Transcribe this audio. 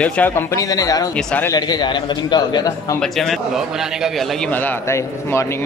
Shah company देने जा रहा हूँ, ये सारे लड़के जा रहे हैं, मतलब इनका हो गया था। हम बच्चे में व्लॉग बनाने का भी अलग ही मज़ा आता है मॉर्निंग।